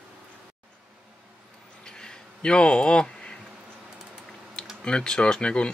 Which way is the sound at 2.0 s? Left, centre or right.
Left.